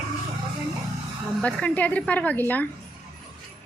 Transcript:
9 ಗಂಟೆ ಆದರೆ ಪರವಾಗಿಲ್ಲ.